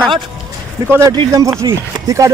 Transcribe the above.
Because I treat them for free. The